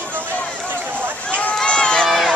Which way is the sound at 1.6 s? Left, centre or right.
Centre.